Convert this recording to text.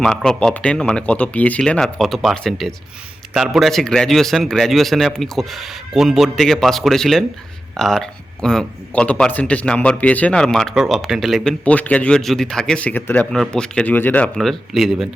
Mark of obtain মানে কত পেয়েছিলেন আর কত পার্সেন্টেজ। তারপরে আছে গ্র্যাজুয়েশন। গ্র্যাজুয়েশনে আপনি কোন বোর্ড থেকে পাস করেছিলেন আর কত পার্সেন্টেজ নাম্বার পেয়েছেন আর মার্ক অফ অবটেনটা লিখবেন। পোস্ট গ্র্যাজুয়েট যদি থাকে, সেক্ষেত্রে আপনার পোস্ট গ্র্যাজুয়েটের আপনাদের লিখে দেবেন।